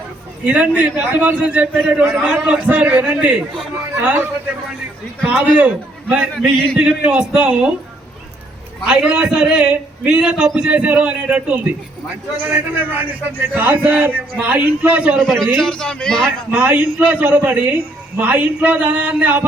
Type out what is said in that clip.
ఇదండి పెద్ద మనుషులు చెప్పేటటువంటి మాటలు ఒకసారి వినండి. కాదు, మీ ఇంటికి మేము వస్తాము, అయినా సరే మీరే తప్పు చేశారు అనేటట్టు ఉంది. కాదు సార్, మా ఇంట్లో చొరబడి మా ఇంట్లో ధనాన్ని.